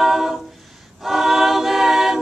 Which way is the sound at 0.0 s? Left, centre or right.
Centre.